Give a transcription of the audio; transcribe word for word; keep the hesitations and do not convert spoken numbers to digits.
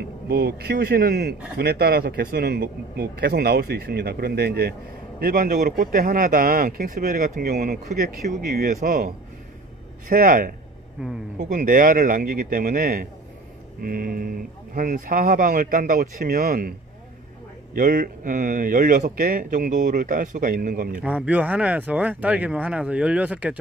뭐 키우시는 분에 따라서 개수는 뭐, 뭐 계속 나올 수 있습니다. 그런데 이제 일반적으로 꽃대 하나당 킹스베리 같은 경우는 크게 키우기 위해서 세 알 음. 혹은 네 알을 남기기 때문에 음, 한 사 하방을 딴다고 치면 열, 어, 열여섯 개 정도를 딸 수가 있는 겁니다. 아, 묘 하나에서, 딸기묘 하나에서 열여섯 개.